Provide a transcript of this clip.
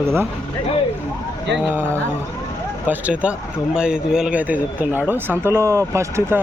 కదా. ఫస్ట్ అయితే 95,000కి అయితే చెప్తున్నాడు. సంతలో ఫస్ట్ అయితే.